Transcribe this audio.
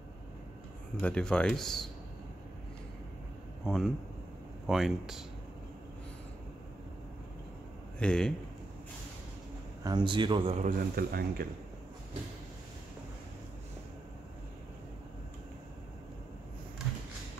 The device on point A and zero the horizontal angle.